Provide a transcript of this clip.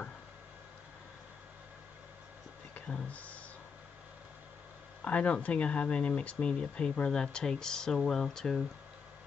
Because I don't think I have any mixed media paper that takes so well to.